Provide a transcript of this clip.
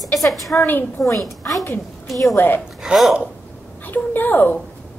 It's a turning point. I can feel it. How? I don't know.